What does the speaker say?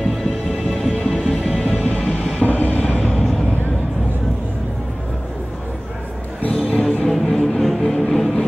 (no speech)